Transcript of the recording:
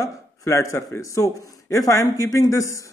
flat surface. So if I am keeping this